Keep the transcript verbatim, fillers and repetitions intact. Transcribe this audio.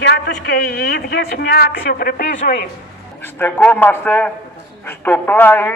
Τους και οι ίδιες μια αξιοπρεπή ζωή. Στεκόμαστε στο πλάι.